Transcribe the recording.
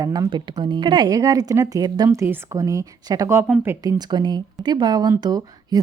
దండం పెట్టుకొని ఇక్కడ అయ్యగారిచ్చిన తీర్థం తీసుకొని శటగోపం పెట్టించుకొని భక్తి భావంతో.